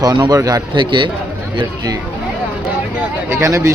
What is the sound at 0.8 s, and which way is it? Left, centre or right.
Speech, right.